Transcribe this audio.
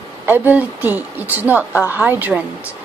Ability is not a hindrance.